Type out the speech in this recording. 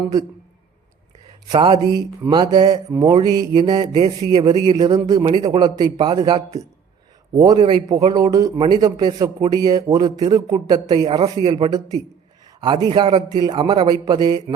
சாதி, மத, மொழி, இன, தேசிய வெறியிலிருந்து மனிதகுலத்தை பாதுகாத்து ஓரிரை புகழோடு மனிதம் பேசக்கூடிய ஒரு திருக்கூட்டத்தை அரசியல்படுத்தி அதிகாரத்தில் அமர வைப்பதே.